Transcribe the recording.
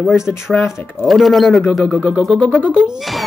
Where's the traffic? Oh, no, no, no, no, go, go, go, go, go, go, go, go, go, go.